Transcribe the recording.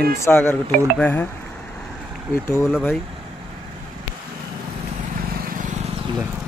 सागर के टोल पे हैं, ये टोल है भाई।